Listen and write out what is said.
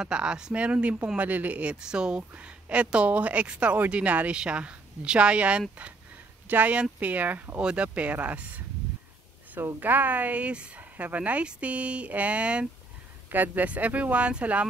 Mataas. Meron din pong maliliit. So, eto, extraordinary siya. Giant, giant pear o the peras. So, guys, have a nice day and God bless everyone. Salamat.